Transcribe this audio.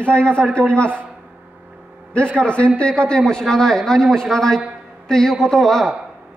記載がされております。ですから選定過程も知らない、何も知らないっていうことは、